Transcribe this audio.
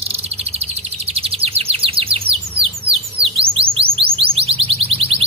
(no speech)